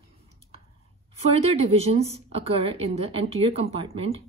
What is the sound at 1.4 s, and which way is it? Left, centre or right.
A woman's voice, right.